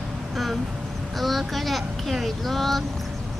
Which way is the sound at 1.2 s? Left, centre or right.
Centre.